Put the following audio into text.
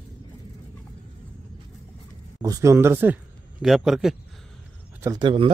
घुस के अंदर से गैप करके चलते बंदा।